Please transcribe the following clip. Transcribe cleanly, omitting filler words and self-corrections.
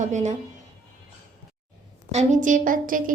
হবে না। আমি যে পাত্রে।